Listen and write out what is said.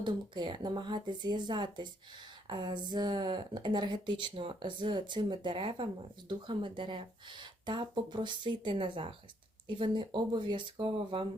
Думки, намагайтесь зв'язатись енергетично з цими деревами, з духами дерев та попросити на захист. І вони обов'язково вам.